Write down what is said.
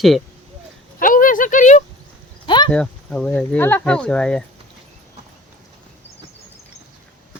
છે. ખાવું છે સકરિયું? જો, હવે જે હાલા ખાવું. ખેંચવા આયા.